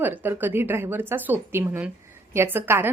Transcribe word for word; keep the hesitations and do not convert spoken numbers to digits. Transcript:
तर कधी ड्रायव्हरचा सोबती म्हणून. याचं कारण.